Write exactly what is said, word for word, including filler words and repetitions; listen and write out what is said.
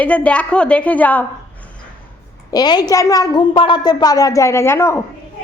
এই যে দেখো, দেখে যাও, এই টাইমে আর ঘুম পাড়াতে পারা যায় না জানো।